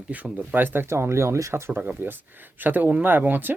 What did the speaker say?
কি সুন্দর। প্রাইস থাকছে অনলি অনলি 700 টাকা পিস, সাথে ওড়না এবং হচ্ছে।